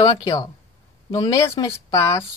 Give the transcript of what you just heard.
Então, aqui, ó, no mesmo espaço.